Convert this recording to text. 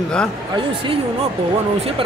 ¿Ah? Hay un sí y un no, pues bueno, un sí para